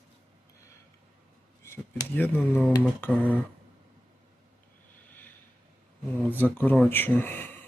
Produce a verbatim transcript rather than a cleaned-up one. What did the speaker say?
Все під'єднано, вмикаю. От, закорочую.